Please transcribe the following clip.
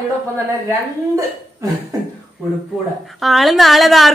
ഒപ്പം തന്നെ രണ്ട് ഉടുപ്പൂടെ. ആള് നാളെ.